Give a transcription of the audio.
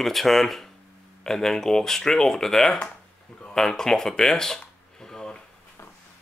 Going to turn and then go straight over to there and come off a base. Oh god.